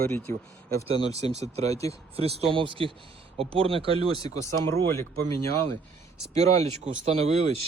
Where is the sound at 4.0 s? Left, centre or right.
Centre.